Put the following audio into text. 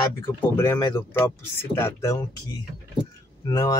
Sabe que o problema é do próprio cidadão que não.